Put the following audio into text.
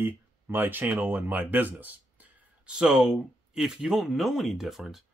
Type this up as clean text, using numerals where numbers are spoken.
My channel and my business. So if you don't know any different,